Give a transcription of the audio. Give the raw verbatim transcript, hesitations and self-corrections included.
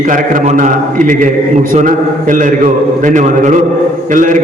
ಕಾರ್ಯಕ್ರಮವನ್ನು ಇಲ್ಲಿಗೆ ಮುಗಿಸೋಣ. ಎಲ್ಲರಿಗೂ ಧನ್ಯವಾದಗಳು ಎಲ್ಲರಿಗೂ.